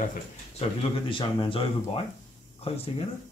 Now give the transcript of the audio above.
So if you look at this young man's overbite, close together.